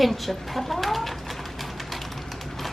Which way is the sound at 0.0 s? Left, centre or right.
Centre.